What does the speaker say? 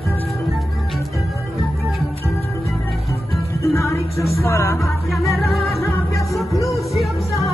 Να ρίξω στα βαθιά νερά, να πιάσω πλούσιο.